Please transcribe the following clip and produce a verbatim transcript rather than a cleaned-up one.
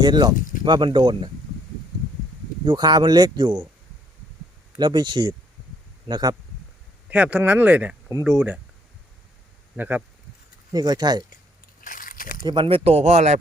เห็นหรอกว่ามันโดนน่ะ ยูคามันเล็กอยู่ แล้วไปฉีด นะครับ แทบทั้งนั้นเลยเนี่ย ผมดูเนี่ย นะครับ นี่ก็ใช่ ที่มันไม่โตเพราะอะไร